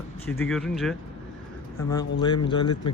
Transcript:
Kedi görünce hemen olaya müdahale etmek.